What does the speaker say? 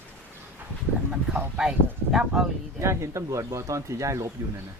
คันมันเข้าไปก็จับเอาอีหลีเด้ ยายเห็นตำรวจบ่ตอนที่ยายหลบอยู่นั่นนะ